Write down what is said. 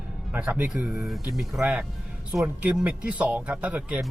นะครับนี่คือกิมมิคแรก ส่วนกิมมิคที่ 2 ครับ ถ้าเกิดเกม